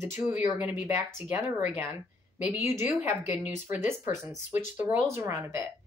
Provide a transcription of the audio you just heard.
The two of you are going to be back together again. Maybe you do have good news for this person. Switch the roles around a bit.